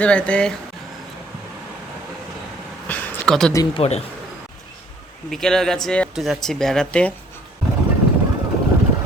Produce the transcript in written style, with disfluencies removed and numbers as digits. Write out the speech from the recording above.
বাড়িতে কতদিন পরে বিকেল হয়ে গেছে, একটু যাচ্ছি বেড়াতে।